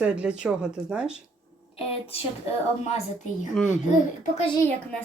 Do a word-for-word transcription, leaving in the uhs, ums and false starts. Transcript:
Це для чого, ти знаєш? Е, щоб е, обмазати їх. Угу. Е, Покажи, як у нас.